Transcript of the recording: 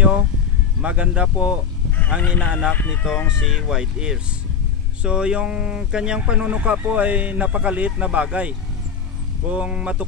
Maganda po ang inaanak nitong si White Ears. So yung kanyang panunuka po ay napakaliit na bagay. Kung